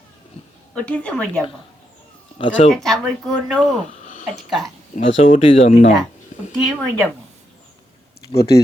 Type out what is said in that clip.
ଉଠି ତ ମୁଇଁ যাব। আচ্ছা। তোতে চাবই কোনো আজকাল। আচ্ছা, উঠি যান না। উঠি মুই যাব। উঠি।